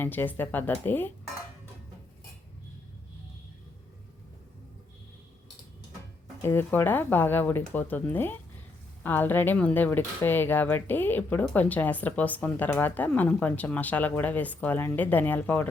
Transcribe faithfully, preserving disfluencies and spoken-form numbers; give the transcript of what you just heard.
నేను చేసే పద్ధతి. ఇది కూడా బాగా ఉడికిపోతుంది. ఆల్రెడీ ముందే ఉడికిపోయాయి కాబట్టి ఇప్పుడు కొంచెం ఎసరు పోసుకున్న తర్వాత మనం కొంచెం మసాలా కూడా వేసుకోవాలండి. ధనియాల పౌడర్.